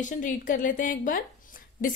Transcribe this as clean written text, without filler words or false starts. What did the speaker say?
Read कर लेते हैं एक बार।